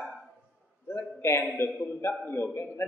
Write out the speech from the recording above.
Nó càng được cung cấp nhiều cái nó.